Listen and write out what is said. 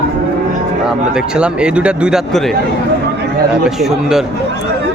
আমরা দেখছিলাম এই দুটা দুই দাঁত করে, বেশ সুন্দর।